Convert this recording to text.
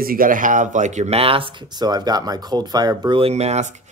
You gotta have like your mask. So I've got my Coldfire Brewing mask.